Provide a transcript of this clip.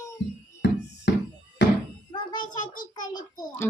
बाबासाठी करते.